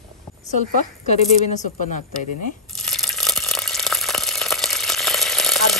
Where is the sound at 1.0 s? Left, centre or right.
Left.